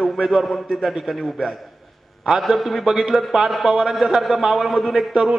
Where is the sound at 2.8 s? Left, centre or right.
Centre.